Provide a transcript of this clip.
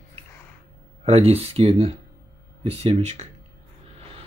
Родительский видно, из семечка.